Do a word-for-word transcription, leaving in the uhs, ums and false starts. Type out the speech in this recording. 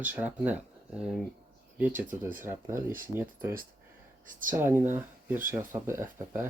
Shrapnel. Wiecie, co to jest Shrapnel? Jeśli nie, to to jest strzelanina pierwszej osoby F P P.